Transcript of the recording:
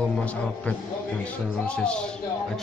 Mas Albert Guns N' Roses.